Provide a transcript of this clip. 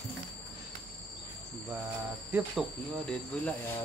Và tiếp tục nữa đến với lại.